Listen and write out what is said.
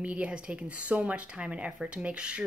Media has taken so much time and effort to make sure.